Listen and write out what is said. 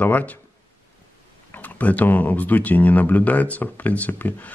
Поэтому вздутие не наблюдается, в принципе.